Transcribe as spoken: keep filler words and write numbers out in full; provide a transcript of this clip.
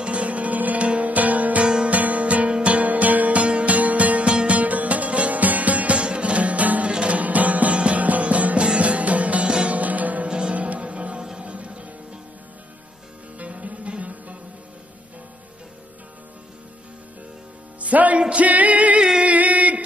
Sanki.